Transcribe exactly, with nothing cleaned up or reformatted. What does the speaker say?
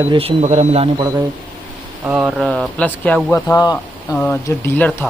Vibration वगैरह मिलाने पड़ गए। और प्लस क्या हुआ था, जो डीलर था।